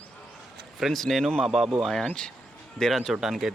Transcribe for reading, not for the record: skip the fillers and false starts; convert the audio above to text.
Friends, నేను మా బాబు అయాన్ష్ ధీరాన్ చూడటానికి.